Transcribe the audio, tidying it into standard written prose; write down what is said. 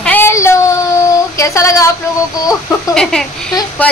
Hello, कैसा लगा आप लोगों को?